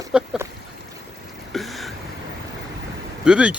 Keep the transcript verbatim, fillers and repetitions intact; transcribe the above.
Dedi.